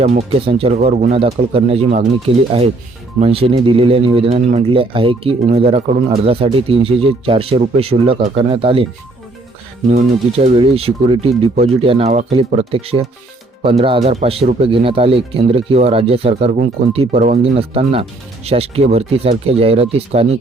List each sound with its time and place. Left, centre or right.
0.0 s speech: right
3.2 s speech: right
9.9 s speech: right